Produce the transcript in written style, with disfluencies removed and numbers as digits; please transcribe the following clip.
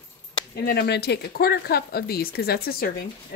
And then I'm going to take a quarter cup of these because that's a serving.